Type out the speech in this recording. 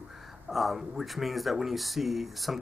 Which means that when you see something